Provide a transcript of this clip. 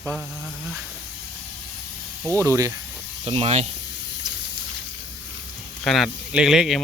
ว้า โอ้ดูดิ ต้นไม้ ขนาดเล็กๆเอง